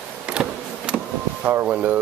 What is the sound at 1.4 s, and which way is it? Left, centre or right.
Speech, centre.